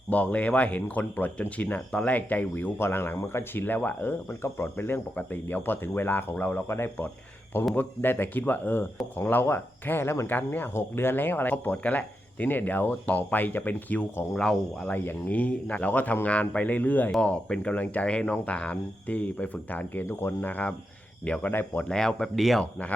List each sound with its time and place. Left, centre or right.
0.1 s speech: left
2.7 s speech: left
4.3 s speech: left
14.3 s speech: centre
14.8 s speech: left
21.5 s speech: left
21.8 s speech: centre
22.6 s speech: left